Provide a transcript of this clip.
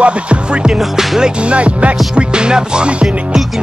I've been freaking late night back streaking, I've been sneaking and eating.